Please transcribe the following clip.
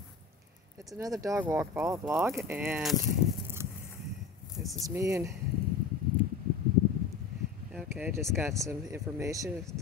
It's another dog walk vlog, and this is me and okay, just got some information.